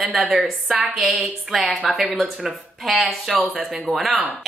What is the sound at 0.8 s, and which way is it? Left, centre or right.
Speech, centre.